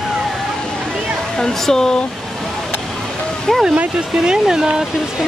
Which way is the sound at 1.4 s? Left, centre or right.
Centre.